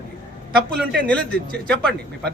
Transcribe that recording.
తప్పులుంటే చెప్పండి. మీ.